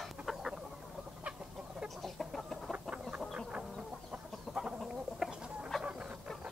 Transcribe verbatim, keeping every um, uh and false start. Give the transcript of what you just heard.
(no speech)